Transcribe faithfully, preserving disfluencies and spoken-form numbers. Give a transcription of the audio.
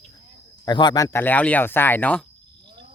ไปฮอดบ้านตะแล้วเลี้ยวซ้ายเนาะ